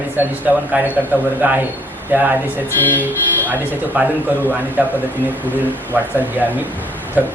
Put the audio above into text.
निष्ठावान कार्यकर्ता वर्ग आहे, त्या आदेशाचे पालन करू आणि त्या पद्धतीने पुढील वाटचाल ही आम्ही ठरवू.